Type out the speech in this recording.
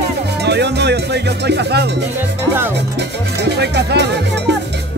No, yo no, yo estoy casado. Yo estoy casado.